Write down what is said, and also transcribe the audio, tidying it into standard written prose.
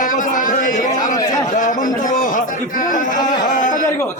జరుగు.